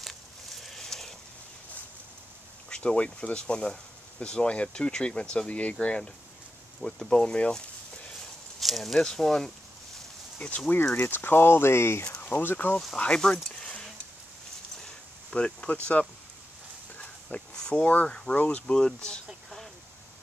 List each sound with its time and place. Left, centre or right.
0.0 s a sound: centre
2.7 s speech: centre
8.5 s speech: centre
10.4 s speech: left
11.1 s speech: left
12.2 s speech: left
12.9 s speech: centre
15.3 s speech: left
17.6 s a sound: centre
17.8 s speech: left
18.7 s speech: centre